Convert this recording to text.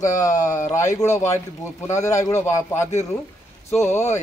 రాయి కూడా వాటి పునాది రాయి కూడా పాతిర్రు. సో.